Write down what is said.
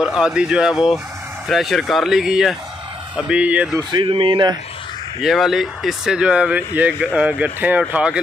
और आधी जो है वो थ्रेशर कर ली गई है। अभी ये दूसरी ज़मीन है ये वाली, इससे जो है ये गट्ठे उठा के।